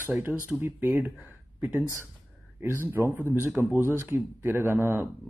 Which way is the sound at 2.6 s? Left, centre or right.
Right.